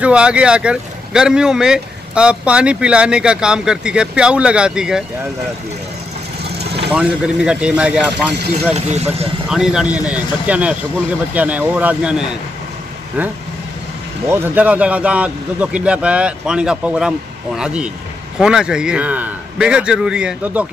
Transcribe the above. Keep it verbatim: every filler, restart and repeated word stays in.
जो आगे आकर गर्मियों में पानी पिलाने का काम करती है, प्याऊ लगाती है। प्याऊ लगाती है। पानी तो गर्मी का टाइम आ गया, पानी तीसरा की बच्चे आनी जानी ने, बच्चे ने, स्कूल के बच्चे ने और आदमियों ने, हैं बहुत जगह जगह जहाँ दो दो किले पे पानी का प्रोग्राम होना चाहिए, होना चाहिए, हाँ, बेहद जरूरी है। दो दो।